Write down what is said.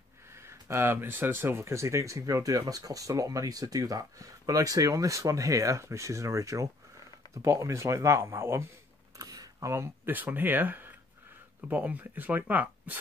Instead of silver, because they don't seem to be able to do it. It must cost a lot of money to do that. But like I say, on this one here, which is an original, the bottom is like that on that one. And on this one here, the bottom is like that.